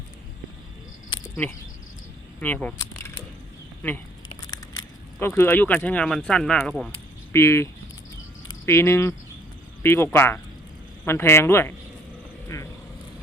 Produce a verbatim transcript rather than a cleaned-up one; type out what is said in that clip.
นี่ นี่ครับผม นี่ ก็คืออายุการใช้งานมันสั้นมากครับผม ปี ปีหนึ่งปีกว่าๆมันแพงด้วย อืม